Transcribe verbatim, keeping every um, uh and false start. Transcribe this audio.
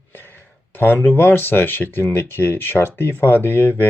Tanrı varsa şeklindeki şartlı ifadeye ve